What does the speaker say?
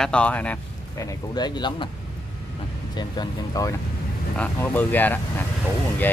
Khá to ha anh em. Cây này củ đế dữ lắm nè. Xem cho anh em coi nè. Đó, không có bư ra đó nè, củ còn về.